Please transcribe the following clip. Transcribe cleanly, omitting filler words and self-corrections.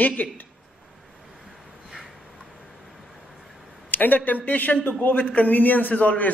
Make it. And the temptation to go with convenience is always